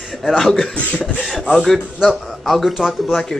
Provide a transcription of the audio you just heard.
And I'll go talk to Black Yoshi.